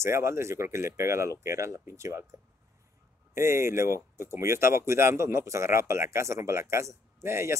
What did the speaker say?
Sea, ¿vale? Yo creo que le pega la loquera a la pinche vaca. Y luego, pues como yo estaba cuidando, no, pues agarraba para la casa, rumbo a la casa. Ya.